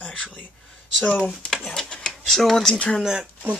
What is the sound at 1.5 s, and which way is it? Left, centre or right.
Speech, centre.